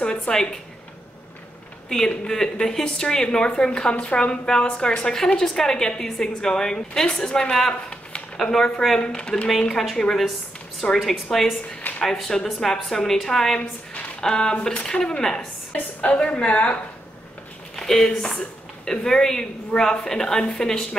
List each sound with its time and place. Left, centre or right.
0.0 s a woman's voice: centre
1.9 s a woman's voice: centre
13.6 s a sound: left
14.2 s speech: centre
17.7 s a woman's voice: centre